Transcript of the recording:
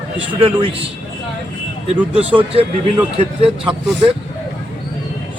Student weeks এর উদ্দেশ্য হচ্ছে বিভিন্ন ক্ষেত্রে ছাত্রদের।